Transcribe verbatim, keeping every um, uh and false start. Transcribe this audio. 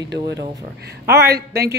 Redo it over. All right, thank you.